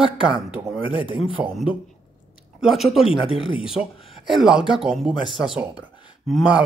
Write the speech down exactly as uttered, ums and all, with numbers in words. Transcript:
Accanto, come vedete in fondo, la ciotolina di riso e l'alga kombu messa sopra. Ma